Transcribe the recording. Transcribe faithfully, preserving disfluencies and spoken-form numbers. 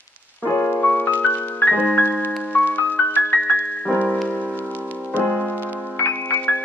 (no speech)